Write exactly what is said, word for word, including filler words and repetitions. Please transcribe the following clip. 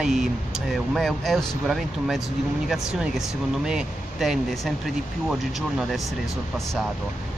Eh, un me- è sicuramente un mezzo di comunicazione che secondo me tende sempre di più oggigiorno ad essere sorpassato.